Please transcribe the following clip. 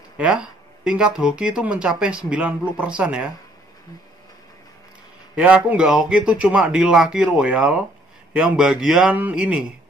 Ya, tingkat hoki itu mencapai 90% ya. Ya, aku nggak hoki itu cuma di Lucky Royale yang bagian ini.